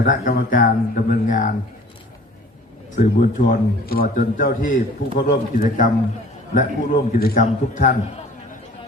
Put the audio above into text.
คณะกรรมการดำเนินงาน สื่อมวลชนตลอดจนเจ้าที่ผู้เข้าร่วมกิจกรรม และผู้ร่วมกิจกรรมทุกท่าน